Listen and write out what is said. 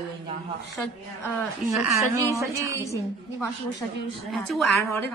设计，你光说设计师。就20号的。